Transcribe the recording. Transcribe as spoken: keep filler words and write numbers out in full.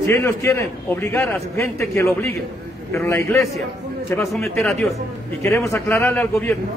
Si ellos quieren obligar a su gente, que lo obliguen, pero la iglesia se va a someter a Dios. Y queremos aclararle al gobierno.